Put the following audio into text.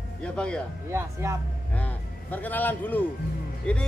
Ya Bang ya? Iya, siap. Nah, perkenalan dulu. Ini